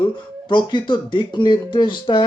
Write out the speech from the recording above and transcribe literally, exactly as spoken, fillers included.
প্রকৃত দিক নির্দেশ দেয়।